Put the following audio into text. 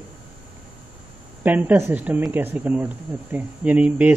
पेंटा system में कैसे convert करते हैं, यानी बेस।